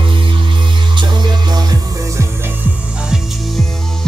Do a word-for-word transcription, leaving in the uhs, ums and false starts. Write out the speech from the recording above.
Chẳng biết là em bây giờ đã thương ai chưa.